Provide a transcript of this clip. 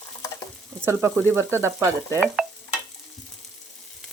ಸ್ವಲ್ಪ ಕುದಿ ಬರ್ತಾ ದಪ್ಪ ಆಗುತ್ತೆ.